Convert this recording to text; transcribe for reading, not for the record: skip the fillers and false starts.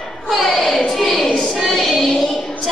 汇聚司仪。